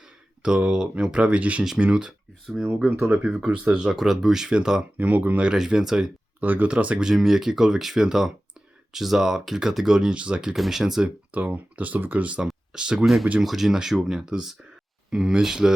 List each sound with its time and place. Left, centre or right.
0.0 s speech: centre
2.6 s speech: right; by 6.1 s centre
6.4 s speech: centre
10.5 s speech: centre
11.3 s speech: centre